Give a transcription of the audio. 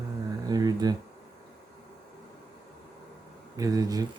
Evi de gelecek.